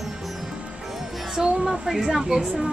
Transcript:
So, for example, sa mga